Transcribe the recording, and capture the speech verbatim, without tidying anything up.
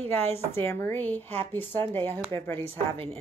You guys, it's Anne Marie. Happy Sunday. I hope everybody's having